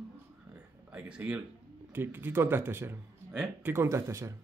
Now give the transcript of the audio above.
Hay que seguir. ¿Qué contaste ayer? ¿Eh? ¿Qué contaste ayer?